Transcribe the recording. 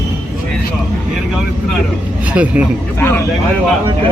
నేను గమనిస్తున్నారు.